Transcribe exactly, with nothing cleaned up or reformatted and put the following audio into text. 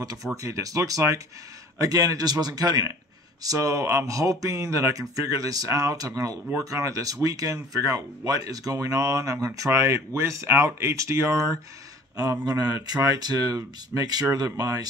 What the four K disc looks like. Again, it just wasn't cutting it. So I'm hoping that I can figure this out. I'm gonna work on it this weekend, figure out what is going on. I'm gonna try it without H D R. I'm gonna try to make sure that my